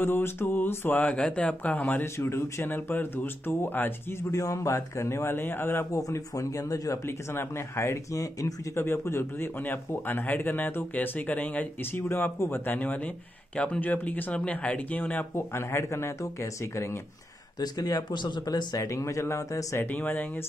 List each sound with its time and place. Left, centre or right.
0.0 s speech: left
1.0 s a man's voice: centre
2.1 s speech: left
5.9 s speech: left
7.1 s speech: left
8.7 s a man's voice: left
15.3 s speech: left
17.6 s speech: left
18.8 s speech: left
19.8 s a man's voice: left